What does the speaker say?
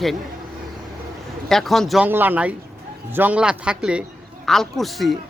এখন জংলা নাই, জংলা থাকলে আলকুরসি।